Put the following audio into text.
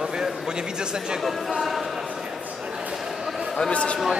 Bo nie widzę sędziego. Ale my jesteśmy.